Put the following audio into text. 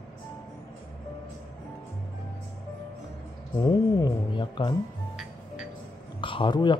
오, 약간 가루.